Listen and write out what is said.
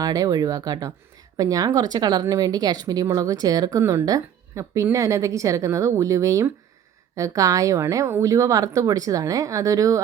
ഒഴിവാക്കാം കേട്ടോ. അപ്പം ഞാൻ കുറച്ച് കളറിന് വേണ്ടി കാശ്മീരി മുളക് ചേർക്കുന്നുണ്ട്. പിന്നെ അതിനകത്തേക്ക് ചേർക്കുന്നത് ഉലുവയും കായവുമാണ്. ഉലുവ വറുത്ത് പൊടിച്ചതാണ്. അതൊരു